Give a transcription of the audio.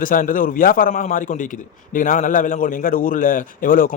மதரசான்றது ஒரு வியாபாரமாக மாறிக்கொண்டிருக்குது. இன்றைக்கி நாங்கள் நல்லா விளங்கணும், எங்களோட ஊரில் எவ்வளோ.